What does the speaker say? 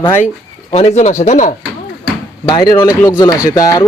ভাই অনেকজন আসে তাই না? বাইরের অনেক লোকজন আসে। তা আর।